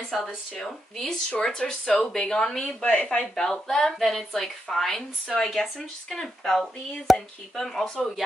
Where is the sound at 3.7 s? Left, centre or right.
Centre.